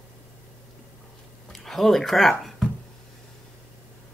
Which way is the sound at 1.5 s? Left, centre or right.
Centre.